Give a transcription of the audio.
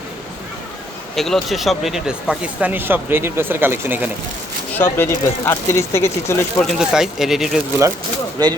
এগুলো হচ্ছে সব রেডি ড্রেস, পাকিস্তানি সব রেডি ড্রেসের কালেকশন। এখানে সব রেডি ড্রেস, 38 থেকে 46 পর্যন্ত সাইজ এই রেডি ড্রেসগুলোর। রেডি।